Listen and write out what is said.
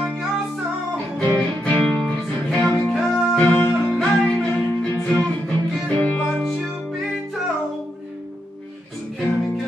Your soul. Some chemical alignment to forget what you've been told. Some chemical.